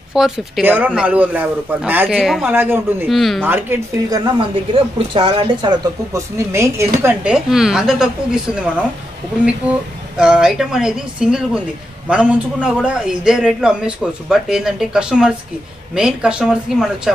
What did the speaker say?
450. కేవలం 450 రూపాయలు. మాక్సిమం అలాగే ఉంటుంది. మార్కెట్ ఫీల్ కన్నా మన దగ్గర ఇప్పుడు చాలా అంటే చాలా తక్కువకి వస్తుంది. మెయిన్ ఎందుకంటే అంత తక్కువకి ఇస్తుంది మనం. ఇప్పుడు మీకు ఐటమ్ అనేది సింగిల్ ఉంది, మనం ఉంచుకున్నా కూడా ఇదే రేట్ లో అమ్మేసుకోవచ్చు. బట్ ఏంటంటే కస్టమర్స్ కి, మెయిన్ కస్టమర్స్ కి మన.